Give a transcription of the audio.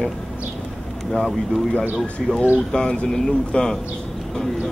Now we do. We gotta go see the old thuns and the new thuns.